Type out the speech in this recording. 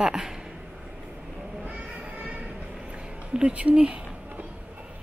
Lucu nih.